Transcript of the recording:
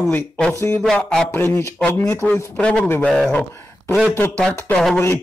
Osídla a pre nič odmietli spravodlivého. Preto takto hovorí.